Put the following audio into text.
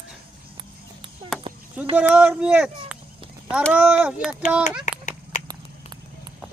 সুন্দর ম্যাচ। আরো একটা।